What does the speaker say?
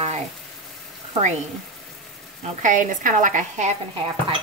Cream. Okay, and it's kind of like a half and half type.